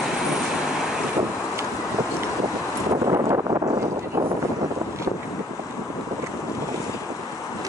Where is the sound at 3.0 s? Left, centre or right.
Right.